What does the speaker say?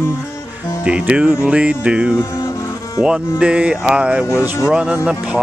Dee doodly doo. One day I was running the